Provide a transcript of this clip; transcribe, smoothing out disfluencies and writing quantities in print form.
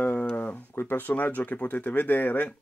quel personaggio che potete vedere.